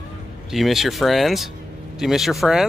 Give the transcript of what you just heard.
Do you miss your friends? Do you miss your friends?